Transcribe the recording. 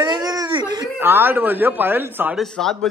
नहीं, 8 बजे पायल, 7:30 बजे।